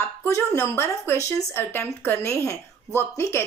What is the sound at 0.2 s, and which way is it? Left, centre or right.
Speech, left.